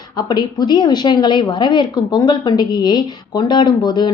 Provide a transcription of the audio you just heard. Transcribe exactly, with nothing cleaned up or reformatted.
அப்படி புதிய விஷயங்களை வரவேற்கும் பொங்கல் பண்டிகையை கொண்டாடும் போது.